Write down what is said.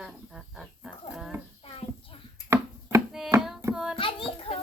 ตายค่ะ แนวคน อันนี้คือ